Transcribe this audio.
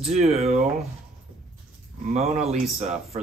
Do Mona Lisa for